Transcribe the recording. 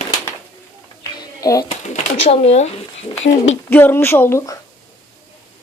Evet, uçamıyor. Şimdi bir görmüş olduk.